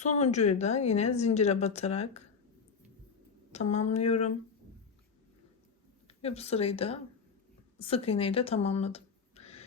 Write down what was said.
Sonuncuyu da yine zincire batarak tamamlıyorum. Ve bu sırayı da sık iğne ile tamamladım.